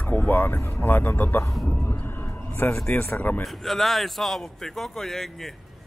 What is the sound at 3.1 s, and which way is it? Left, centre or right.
Speech, left.